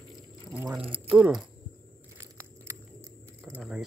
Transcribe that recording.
Mantul. Kena lagi.